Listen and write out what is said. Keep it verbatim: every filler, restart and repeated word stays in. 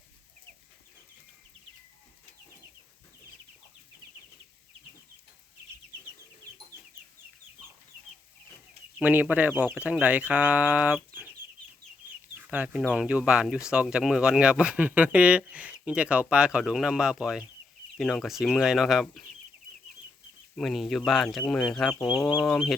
มื้อนี้บ่ได้บอกไปทางใดครับ พาพี่น้องอยู่บ้านอยู่ซองจากมือก่อนครับ มีแต่เขาป่าเขาดงน้ำบ้าปล่อย พี่น้องก็สิเมื่อยเนาะครับ มื้อนี้อยู่บ้านจักมือครับผมเฮ็ด